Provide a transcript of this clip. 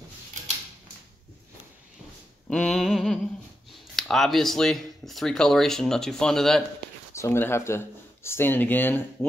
Obviously, the three coloration, not too fond of that, so I'm gonna have to stain it again.